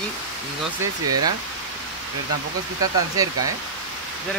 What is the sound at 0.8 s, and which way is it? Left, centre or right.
Speech, right.